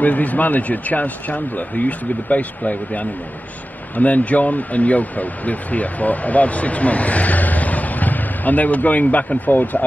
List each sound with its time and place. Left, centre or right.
0.0 s a man's voice: left